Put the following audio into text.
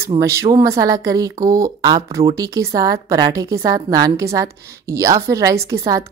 Mushroom मसाला करी को आप रोटी के साथ, पराठे के साथ, नान के साथ या फिर राइस के साथ।